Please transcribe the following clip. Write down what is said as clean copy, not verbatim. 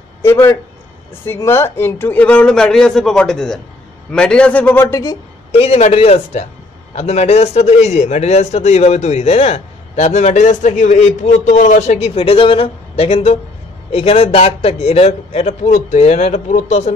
এবার sigma into, এবার হলো ম্যাটেরিয়ালসের প্রপার্টিতে দেন। ম্যাটেরিয়ালসের প্রপার্টি কি? এই যে ম্যাটেরিয়ালসটা, আপনার ম্যাটেরিয়ালসটা তো এই যে ম্যাটেরিয়ালসটা তো এইভাবে তৈরি, তাই না? তা আপনার ম্যাটেরিয়ালসটা কি এই পুরুত্ব বরাবর কি ফেটে যাবে না? দেখেন তো এখানে দাগটা কি, এটা একটা পুরুত্ব, এখানে একটা পুরুত্ব আছে।